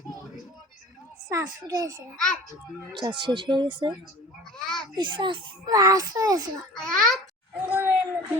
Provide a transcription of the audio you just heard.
শ্বাস শেষ হয়ে গেছে। শ্বাস হয়েছে।